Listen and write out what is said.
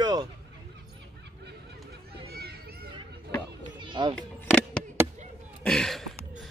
Go. I've.